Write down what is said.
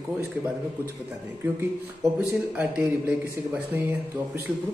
को इसके बारे में कुछ पता नहीं, क्योंकि official RTI reply किसी के पास नहीं है, तो ऑफिशियल प्रूफ।